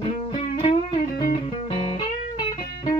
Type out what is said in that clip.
(no speech)